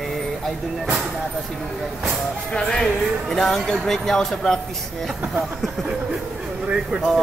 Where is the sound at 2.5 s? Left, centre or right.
Centre.